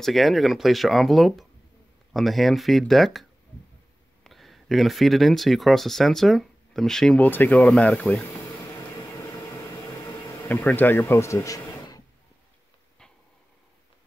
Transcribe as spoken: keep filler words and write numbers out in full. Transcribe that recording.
Once again, you're gonna place your envelope on the hand feed deck. You're gonna feed it in till you cross the sensor. The machine will take it automatically and print out your postage.